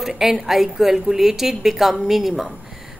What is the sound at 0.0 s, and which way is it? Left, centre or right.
A woman's voice, centre.